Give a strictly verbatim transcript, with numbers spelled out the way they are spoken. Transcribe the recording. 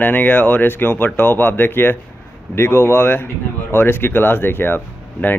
Dining है और इसके ऊपर टॉप आप देखिए डिको हुआ है और इसकी क्लास देखिए आप। डाइनिंग।